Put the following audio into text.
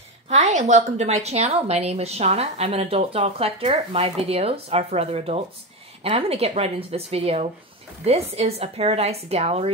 Hi, and welcome to my channel. My name is Shauna. I'm an adult doll collector. My videos are for other adults. And I'm going to get right into this video. This is a Paradise Gallery.